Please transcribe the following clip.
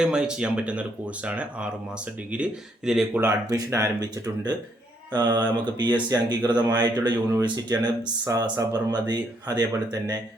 ചെയ്യാൻ പറ്റുന്ന ഒരു കോഴ്സാണ് 6 മാസ ഡിഗ്രി. ഇതിലേക്കുള്ള അഡ്മിഷൻ ആരംഭിച്ചിട്ടുണ്ട്. നമുക്ക് PSC അംഗീകൃതമായിട്ടുള്ള യൂണിവേഴ്സിറ്റിയാണ് സബർമതി, അതേപോലെ തന്നെ.